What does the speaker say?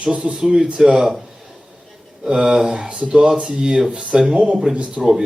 Що стосується ситуації в самому Придністров'ї,